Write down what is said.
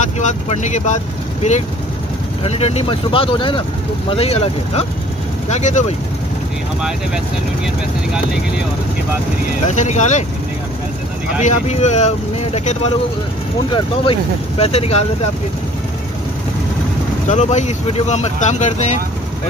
के बाद पढ़ने के बाद फिर एक ठंडी ठंडी मशरूबात हो जाए ना तो मज़ा ही अलग है। हाँ क्या कहते हो भाई? जी, हम आए थे वेस्टर्न यूनियन पैसे निकालने के लिए और उसके बाद फिर ये पैसे निकाले? पैसे तो निकाल अभी मैं डकैत वालों को फ़ोन करता हूँ भाई, पैसे निकाल देते आपके। चलो भाई इस वीडियो को हम अख्ताम करते हैं।